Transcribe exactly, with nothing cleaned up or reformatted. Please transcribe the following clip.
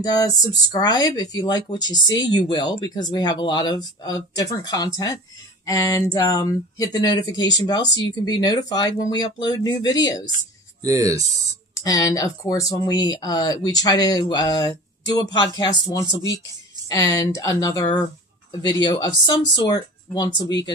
Uh, subscribe if you like what you see. You will, because we have a lot of, of different content. And um, hit the notification bell so you can be notified when we upload new videos. Yes. And of course, when we, uh, we try to uh, do a podcast once a week and another video of some sort once a week.